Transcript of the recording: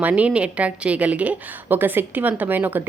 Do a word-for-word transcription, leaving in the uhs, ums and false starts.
మనీని అట్రాక్ట్ చేయగలిగే ఒక శక్తివంతమైన ఒక.